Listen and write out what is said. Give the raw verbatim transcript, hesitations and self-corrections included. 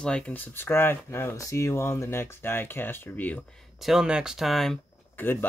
Like and subscribe, and I will see you all in the next diecast review. Till next time, goodbye.